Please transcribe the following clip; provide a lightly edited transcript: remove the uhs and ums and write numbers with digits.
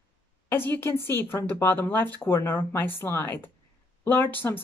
As you can see from the bottom left corner of my slide, large sums